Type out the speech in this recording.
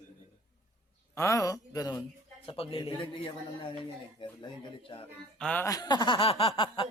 Ah, oh, ganun. Sa paglilihi. Pinaglihi ako ng nanay niya eh. Kaya laging galit sa akin. Ah.